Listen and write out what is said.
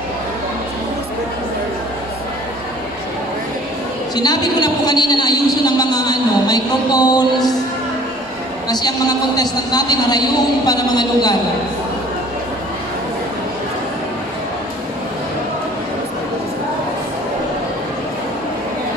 Sinabi ko na po kanina na ayusin ang mga microphones kasi ang mga contestant natin harayoon pa na mga lugar.